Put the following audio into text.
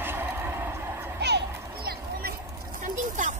เฮ้ยอยากรู้ไหมทำจิ้งจอก